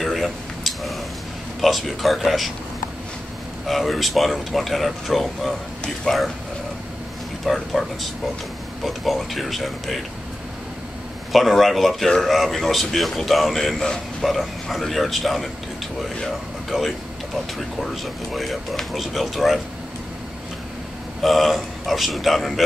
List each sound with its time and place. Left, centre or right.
0.0 s a sound: centre
1.6 s a man's voice: centre
3.6 s a man's voice: centre
7.4 s a man's voice: centre
11.3 s a man's voice: centre
21.2 s a man's voice: centre